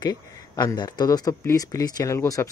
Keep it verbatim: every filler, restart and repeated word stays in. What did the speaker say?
के अंदर। तो दोस्तों please please channel को सब्सक्राइब।